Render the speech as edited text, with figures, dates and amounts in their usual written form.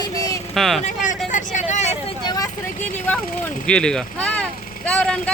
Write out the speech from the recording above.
गेली. हा. पुन्हा ह्या जरशा गाया संच्या वासरं गेली वाहून. गेले का? हा, गावरान.